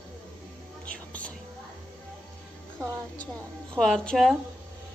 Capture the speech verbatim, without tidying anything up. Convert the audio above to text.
Чӣ бапусой? Хоҳарча. Хоҳарча.